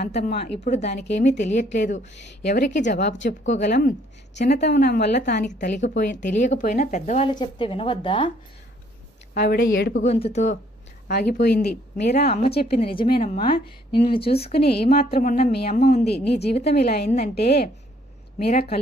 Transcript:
కాంతమ్మ ఇప్పుడు దానికేమీ తెలియట్లేదు. ఎవరికి జవాబు చెప్పుకోగలం? చిన్నతనం వల్ల దానికి తెలియకపోయినా పెద్దవాళ్ళు చెప్తే వినవద్దా? ఆవిడ ఏడుపు గొంతుతో ఆగిపోయింది. మీరా, అమ్మ చెప్పింది నిజమేనమ్మా. నిన్ను చూసుకుని ఏమాత్రమున్నా మీ అమ్మ ఉంది. నీ జీవితం ఇలా అయిందంటే. మీరా.